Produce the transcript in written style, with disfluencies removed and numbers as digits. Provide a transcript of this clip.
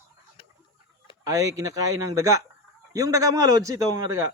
Ay kinakain ng daga. Yung daga mga lods, ito mga daga.